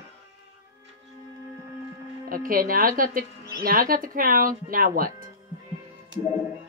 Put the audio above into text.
Okay, now I got the crown. Now what?